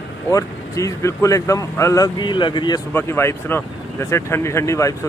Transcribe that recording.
और चीज़ बिल्कुल एकदम अलग ही लग रही है सुबह की वाइब्स ना, जैसे ठंडी ठंडी वाइब्स।